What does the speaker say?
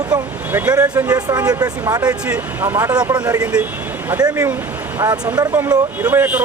ప్రభుత్వం రెగ్యులరేషన్ చేస్తామని చెప్పేసి మాట ఇచ్చి ఆ మాట తప్పడం జరిగింది. అదే మేము ఆ సందర్భంలో 21.